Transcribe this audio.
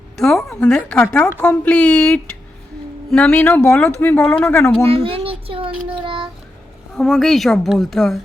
তো আমাদের কাটা কমপ্লিট। নামিয়ে নাও, বলো, তুমি বলো না কেন বন্ধু? নামিয়ে নিচ্ছি বন্ধুরা। আমাকেই সব বলতে হয়।